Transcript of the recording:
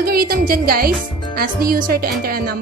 Algorithm dyan guys, ask the user to enter a number.